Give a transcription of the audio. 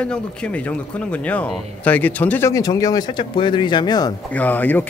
1년 정도 키우면 이 정도 크는군요. 네. 자, 이게 전체적인 전경을 살짝 보여드리자면, 야, 이렇게.